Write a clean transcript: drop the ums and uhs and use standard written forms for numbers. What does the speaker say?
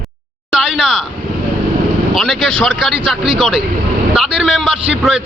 তাই না, অনেকে সরকারি চাকরি করে, তাদের মেম্বারশিপ রয়েছে।